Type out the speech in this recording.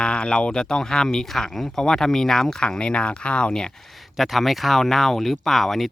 เราจะต้องห้ามมีขัง เพราะว่าถ้ามีน้ำขังในนาข้าวเนี่ย จะทำให้ข้าวเน่าหรือเปล่าอันนี้